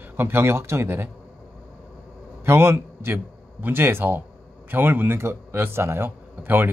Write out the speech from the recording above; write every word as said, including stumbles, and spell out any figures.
그럼 병이 확정이 되네. 병은 이제 문제에서 병을 묻는 거였잖아요. 병을.